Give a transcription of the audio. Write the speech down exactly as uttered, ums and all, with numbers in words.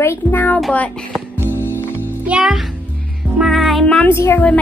Break now, but yeah, my mom's here with my